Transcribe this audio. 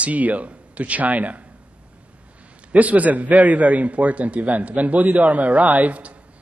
Seal to China. This was a very, very important event. When Bodhidharma arrived,